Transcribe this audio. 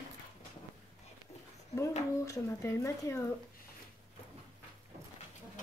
Bonjour, je m'appelle Mathéo.